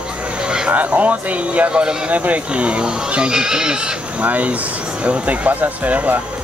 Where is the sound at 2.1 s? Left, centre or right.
Right; by 3.7 s centre.